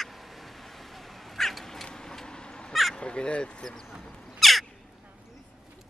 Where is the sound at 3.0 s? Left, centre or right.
Left.